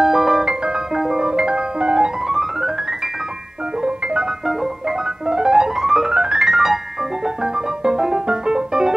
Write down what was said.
(no speech)